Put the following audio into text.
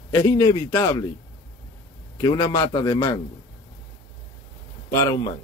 Es inevitable que una mata de mango para un mango.